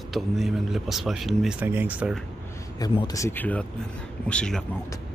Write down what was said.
Tourner, man, il voulait pas se faire filmer, c'est un gangster. Il remontait ses culottes, man. Moi aussi, je le remonte.